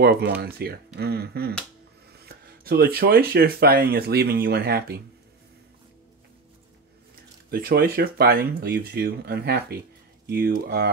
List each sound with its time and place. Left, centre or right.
0.0 s speech: right
7.5 s speech: right